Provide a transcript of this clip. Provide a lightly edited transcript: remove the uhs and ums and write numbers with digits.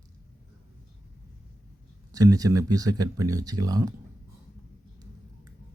சின்ன சின்ன பீஸை கட் பண்ணி வச்சுக்கலாம்.